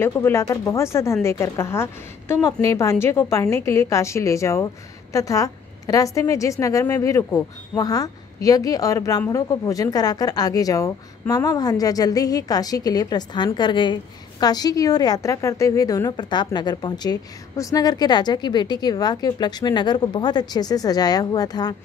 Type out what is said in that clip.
को बुलाकर बहुत सा धन देकर कहा, तुम अपने भांजे को पढ़ने के लिए काशी ले जाओ तथा रास्ते में जिस नगर में भी रुको वहाँ यज्ञ और ब्राह्मणों को भोजन कराकर आगे जाओ। मामा भांजा जल्दी ही काशी के लिए प्रस्थान कर गए। काशी की ओर यात्रा करते हुए दोनों प्रतापनगर पहुंचे। उस नगर के राजा की बेटी के विवाह के उपलक्ष्य में नगर को बहुत अच्छे से सजाया हुआ था।